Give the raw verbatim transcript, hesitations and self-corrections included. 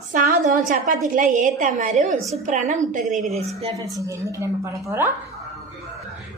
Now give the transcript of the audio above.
சாதம் சப்பாத்திக்கெலாம் ஏற்ற மாதிரி ஒரு சூப்பரான முட்டை கிரேவி ரெசிபி தான் ஃப்ரெண்ட்ஸ் இங்கே இன்றைக்கி நம்ம பண்ண போகிறோம்.